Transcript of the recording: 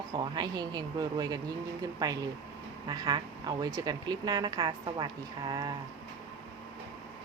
ขอให้เฮงๆรวยๆกันยิ่งยิ่งขึ้นไปเลยนะคะ เอาไว้เจอกันคลิปหน้านะคะ สวัสดีค่ะ